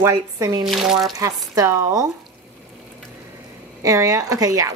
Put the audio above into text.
Whites, I mean more pastel area. Okay, yeah,